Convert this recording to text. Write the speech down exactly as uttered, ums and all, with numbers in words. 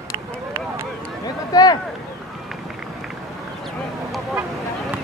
¡Métete!